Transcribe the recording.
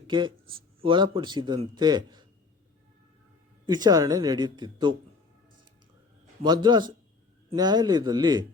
ಒಳಪಡಿಸಿದಂತೆ ವಿಚಾರಣೆ ನಡೆಯುತ್ತಿತ್ತು. ಮದ್ರಾಸ್ ನ್ಯಾಯಾಲಯದಲ್ಲಿ.